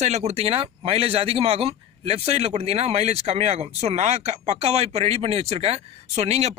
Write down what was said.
சைடில் கொடுத்தீங்கன்னா மைலேஜ் அதிகமாகும், லெஃப்ட் சைடில் கொடுத்தீங்கன்னா மைலேஜ் கம்மியாகும். ஸோ நான் பக்காவாக இப்போ ரெடி பண்ணி வச்சுருக்கேன். ஸோ நீங்கள்